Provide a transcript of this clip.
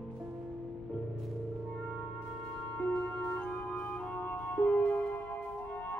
(no speech)